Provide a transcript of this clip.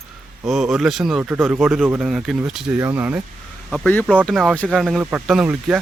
1 ലക്ഷം തൊട്ടിട്ട് 1 കോടി രൂപ നിങ്ങൾക്ക് ഇൻവെസ്റ്റ് ചെയ്യാവുന്നതാണ്. അപ്പോൾ ഈ പ്ലോട്ടിന് ആവശ്യക്കാരുണ്ടെങ്കിൽ പെട്ടെന്ന് വിളിക്കുക.